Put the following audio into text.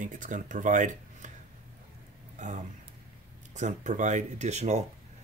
Think it's going to provide additional